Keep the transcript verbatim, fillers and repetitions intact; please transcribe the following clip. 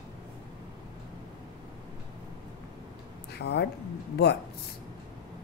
Hard birds.